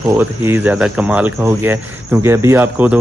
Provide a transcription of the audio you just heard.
बहुत ही ज़्यादा कमाल का हो गया है, क्योंकि अभी आपको तो।